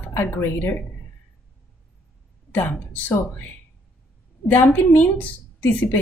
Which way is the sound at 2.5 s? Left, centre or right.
Left.